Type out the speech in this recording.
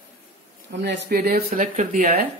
हमने SPDIF select कर दिया है।